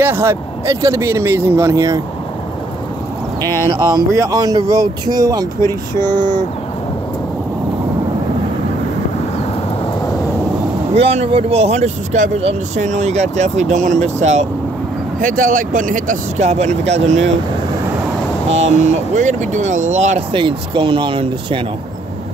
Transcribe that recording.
Get hyped. It's going to be an amazing run here. And we are on the road too, I'm pretty sure. We're on the road to 100 subscribers on this channel. You guys definitely don't want to miss out. Hit that like button, hit that subscribe button if you guys are new. We're going to be doing a lot of things going on on this channel.